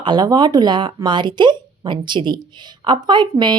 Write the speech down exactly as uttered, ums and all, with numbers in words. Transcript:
అలవాటులా మారితే మంచిది. అపాయింట్మెంట్.